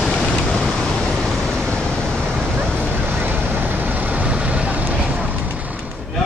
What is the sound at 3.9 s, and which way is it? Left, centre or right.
Vehicle, right.